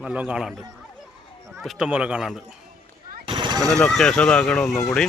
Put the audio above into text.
നല്ലോണം കാണാണ്ട്, ഇഷ്ടം പോലെ കാണാണ്ട്. പിന്നെ ലൊക്കേഷൻ ഇതാക്കണം ഒന്നും കൂടി.